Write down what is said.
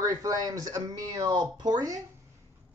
Flames, Emile Poirier.